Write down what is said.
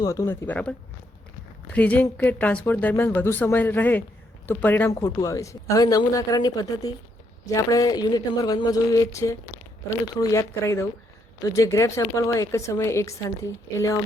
હોતું નથી, બરાબર? ફ્રીઝિંગ કે ટ્રાન્સપોર્ટ દરમિયાન વધુ સમય રહે તો પરિણામ ખોટું આવે છે. હવે નમૂનાકરણની પદ્ધતિ જે આપણે યુનિટ નંબર 1માં જોયું એ જ છે, પરંતુ થોડું યાદ કરાવી દઉં. તો જે ગ્રેબ સેમ્પલ હોય, એક જ સમયે એક સ્થાનથી એ લેવામાં.